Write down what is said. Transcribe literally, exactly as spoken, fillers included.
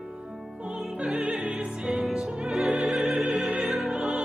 Con te sincera.